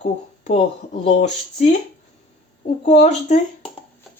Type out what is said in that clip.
По ложці у кожний.